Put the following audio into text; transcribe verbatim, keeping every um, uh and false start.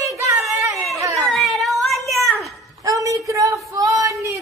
Galera! Galera, olha! É o microfone.